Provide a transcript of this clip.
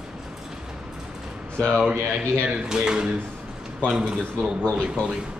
So yeah, he had his way with his fun with this little roly-poly.